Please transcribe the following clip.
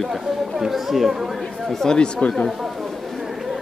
На всех. Вы смотрите, сколько.